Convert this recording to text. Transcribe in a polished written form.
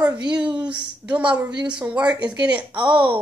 Reviews, doing my reviews from work is getting old.